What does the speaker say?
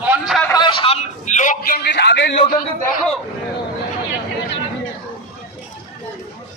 লোকজনকে, আগের লোকজনকে দেখো।